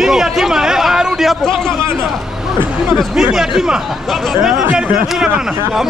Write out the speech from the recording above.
Mimi yatima eh? Rudi hapo. Toka bana. Mimi yatima. Mimi jina bana.